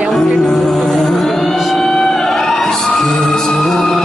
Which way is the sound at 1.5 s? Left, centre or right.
Centre.